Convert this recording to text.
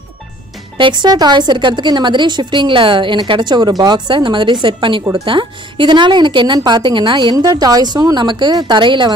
இப்போ extra toys இருக்கிறதுக்கு இந்த மாதிரி ஷிஃப்டிங்கில் எனக்கு கிடைச்ச ஒரு பாக்ஸை இந்த மாதிரி செட் பண்ணி கொடுத்தேன். இதனால் எனக்கு என்னன்னு பார்த்தீங்கன்னா எந்த டாய்ஸும் நமக்கு தரையில்.